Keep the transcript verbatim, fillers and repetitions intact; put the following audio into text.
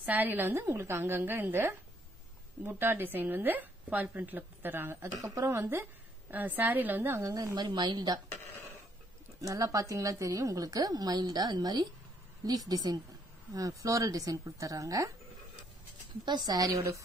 சாரியில வந்து உங்களுக்கு அங்கங்க இந்த புட்டா டிசைன் வந்து ஃபாயில் பிரிண்ட்ல கொடுத்துட்றாங்க. அதுக்கப்புறம் வந்து சாரியில வந்து அங்கங்க இந்த மாதிரி மைல்டா நல்லா பாத்தீங்கன்னா தெரியும் உங்களுக்கு, மைல்டா இந்த மாதிரி leaf design, floral design கொடுத்துட்றாங்க. இப்போ சாரியோட.